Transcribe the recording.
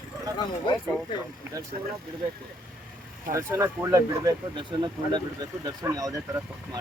ದರ್ಶನ ಬಿಡಬೇಕು, ದರ್ಶನ ಕೂಡಲೇ ಬಿಡಬೇಕು, ದರ್ಶನ ಕೂಡಲೇ ಬಿಡಬೇಕು. ದರ್ಶನ್ ಯಾವುದೇ ಥರ ತಪ್ಪು.